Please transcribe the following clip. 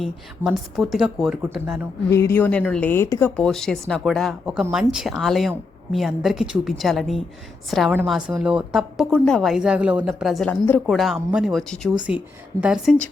మనస్ఫూర్తిగా కోరుకుంటున్నాను. వీడియో నేను లేటుగా పోస్ట్ చేసినా కూడా ఒక మంచి ఆలయం మీ అందరికీ చూపించాలని, శ్రావణ మాసంలో తప్పకుండా వైజాగ్లో ఉన్న ప్రజలందరూ కూడా అమ్మని వచ్చి చూసి దర్శించు.